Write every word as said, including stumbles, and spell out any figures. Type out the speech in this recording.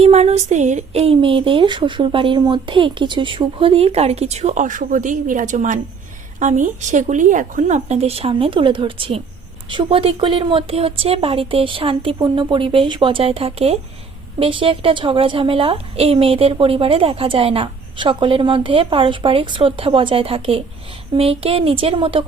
এই মানুষদের, এই মেয়েদের শ্বশুরবাড়ির মধ্যে কিছু শুভ দিক আর কিছু অশুভ দিক বিরাজমান। আমি সেগুলি এখন আপনাদের সামনে তুলে ধরছি। শুভ দিকগুলির মধ্যে হচ্ছে বাড়িতে শান্তিপূর্ণ পরিবেশ বজায় থাকে, বেশি একটা ঝগড়া ঝামেলা এই মেয়েদের পরিবারে দেখা যায় না, সকলের মধ্যে পারস্পরিক শ্রদ্ধা বজায় থাকে, মেয়েকে নিজের মতো।